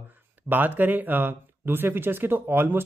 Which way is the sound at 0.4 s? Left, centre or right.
Right.